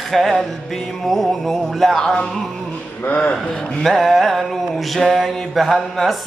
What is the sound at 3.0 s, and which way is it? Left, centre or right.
Speech, left.